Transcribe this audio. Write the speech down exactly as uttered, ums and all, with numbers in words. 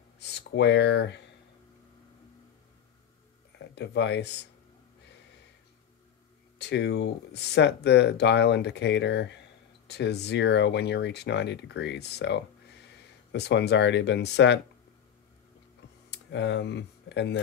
square device to set the dial indicator to zero when you reach ninety degrees. So this one's already been set. Um, and then